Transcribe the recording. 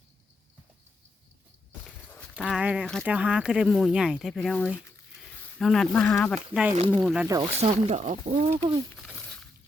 ตายแล้วเขาเจ้าหาคือได้หมูใหญ่แท้พี่น้องเอ้ย น้องนัดมาหาบัดได้หมูละดอกสองดอกโอ้ย